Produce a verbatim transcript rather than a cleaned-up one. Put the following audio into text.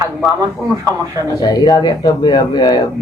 থাকবো, আমার কোনো সমস্যা নেই। আচ্ছা, এর আগে একটা।